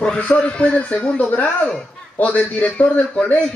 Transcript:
Profesores pues del segundo grado o del director del colegio.